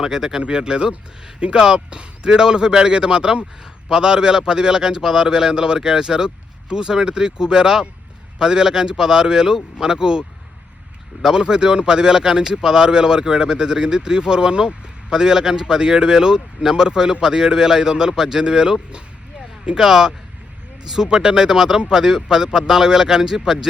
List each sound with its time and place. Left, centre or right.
0.0 s speech: centre